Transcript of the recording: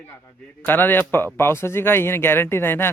कारण या पावसाची काय ही गॅरंटी नाही ना.